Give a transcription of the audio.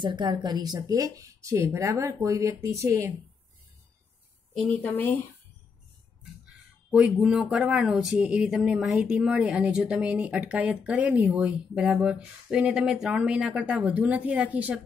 સરકાર કરી શકે છે, બરાબર? કોઈ વ્યક્તિ છે, એની તમે કોઈ ગુનો કરવાનો છે એવી તમને માહિતી મળે અને જો તમે એની અટકાયત કરેલી હોય, બરાબર, તો એને તમે 3 મહિના કરતાં વધુ નથી રાખી શકતા.